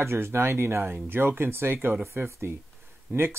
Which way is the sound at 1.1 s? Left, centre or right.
Right.